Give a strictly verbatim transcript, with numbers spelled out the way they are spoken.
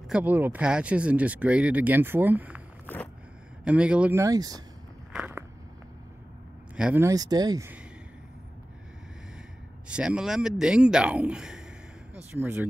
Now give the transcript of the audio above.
A couple little patches and just grade it again for them and make it look nice. Have a nice day. Shamalama ding dong. Customers are